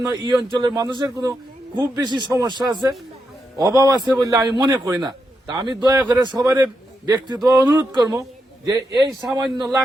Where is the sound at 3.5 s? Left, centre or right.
Centre.